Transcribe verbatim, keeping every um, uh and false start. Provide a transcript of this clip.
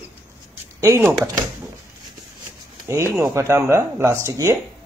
এই নৌকাটা লিখব। এই নৌকাটা আমরা লাস্টে গিয়ে।